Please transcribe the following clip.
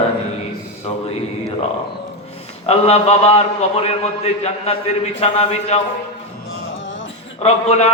সগীরা। আল্লাহ, বাবার কবরের মধ্যে জান্নাতের বিছানা বিছাও রব্বুল।